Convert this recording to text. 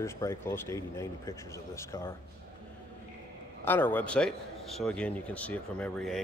There's probably close to 80, 90 pictures of this car on our website. So again, you can see it from every angle.